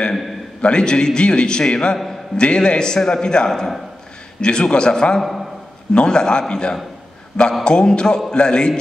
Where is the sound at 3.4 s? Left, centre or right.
Centre.